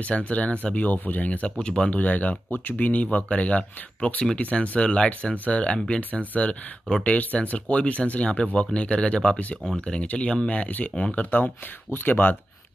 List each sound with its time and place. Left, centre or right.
0.0 s speech: left
11.2 s speech: left